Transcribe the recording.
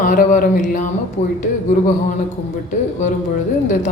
ஆரவாரம் இல்லாமல் போயிட்டு குரு பகவானை கும்பிட்டு வரும்பொழுது இந்த.